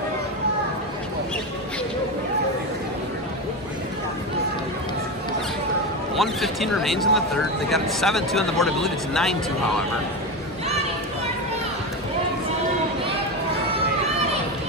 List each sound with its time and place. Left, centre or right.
6.1 s speech: centre